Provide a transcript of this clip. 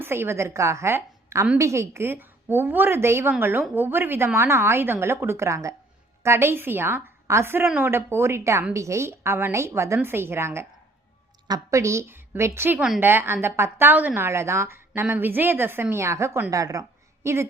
செய்வதற்காக அம்பிகைக்கு ஒவ்வொரு தெய்வங்களும் ஒவ்வொரு விதமான ஆயுதங்களை கொடுக்குறாங்க. கடைசியாக அசுரனோட போரிட்ட அம்பிகை அவனை வதம் செய்கிறாங்க. அப்படி வெற்றி கொண்ட அந்த 10வது நாளை தான் நம்ம விஜயதசமியாக கொண்டாடுறோம். இது.